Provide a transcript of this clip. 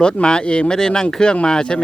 รถมาเองไม่ได้นั่งเครื่องมาใช่ไหม